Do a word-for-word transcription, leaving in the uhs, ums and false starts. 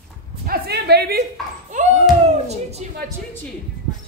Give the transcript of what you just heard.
That's it, baby. Ooh, Chi-Chi, my Chi-Chi.